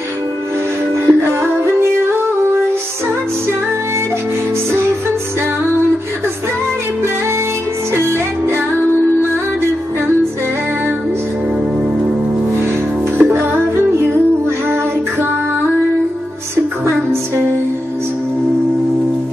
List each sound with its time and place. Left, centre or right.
1.0 s music: right
13.2 s music: right
16.8 s music: right